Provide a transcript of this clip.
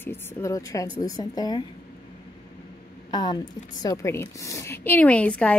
It's a little translucent there. It's so pretty. Anyways, guys.